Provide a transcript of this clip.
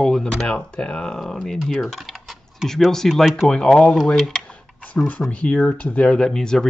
Hole in the mount down in here. So you should be able to see light going all the way through from here to there. That means every